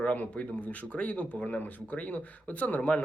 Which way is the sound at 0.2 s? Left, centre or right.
Left.